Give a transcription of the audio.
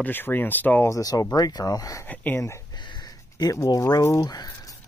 I'll just reinstall this old brake drum and it will roll.